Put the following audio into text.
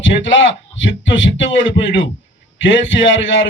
చేతుల సిత్తు సిత్తు ఓడిపోయాడు. కేసీఆర్ గారు.